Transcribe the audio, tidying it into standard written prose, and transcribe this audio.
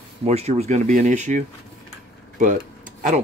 Moisture was going to be an issue, but I don't